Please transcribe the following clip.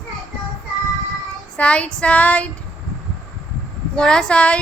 Side side, ঘোড়া side.